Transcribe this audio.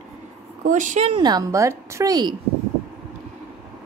Question number 3.